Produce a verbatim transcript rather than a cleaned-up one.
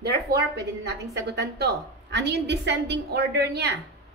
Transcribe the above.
Therefore, pwede na nating sagutan to. Ano yung descending order niya?